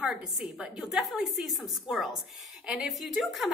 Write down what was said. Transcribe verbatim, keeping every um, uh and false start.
Hard to see, but you'll definitely see some squirrels. And if you do come